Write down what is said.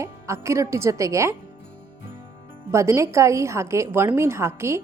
ಅಕ್ಕಿ ರೊಟ್ಟಿ ಜೊತೆಗೆ ಬದನೆಕಾಯಿ ಹಾಗೆ ಒಣಮೀನು ಹಾಕಿ.